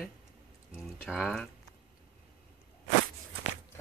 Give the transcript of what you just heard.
자.